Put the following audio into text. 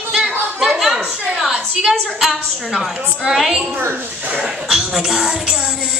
They're astronauts. You guys are astronauts, all right? Oh my God, I got it.